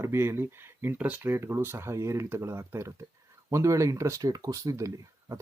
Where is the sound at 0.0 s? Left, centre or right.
Right.